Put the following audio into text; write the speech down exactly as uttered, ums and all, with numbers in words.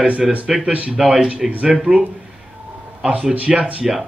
Se respectă și dau aici exemplu, Asociația.